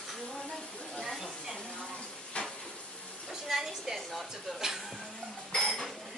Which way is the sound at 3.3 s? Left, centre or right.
Centre.